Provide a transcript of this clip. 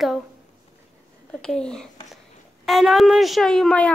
Go. Okay. And I'm going to show you my